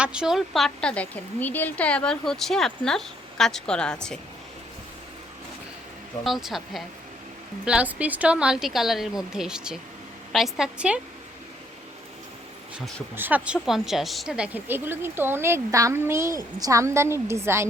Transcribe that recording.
আঁচল পাটটা দেখেন, মিডলটা আবার হচ্ছে আপনার কাজ করা আছে, ছাপ। হ্যাঁ, ব্লাউজ পিসটাও মাল্টি কালারের মধ্যে এসছে। প্রাইস থাকছে 750। এটা দেখেন, এগুলো কিন্তু অনেক দামি জামদানির ডিজাইন।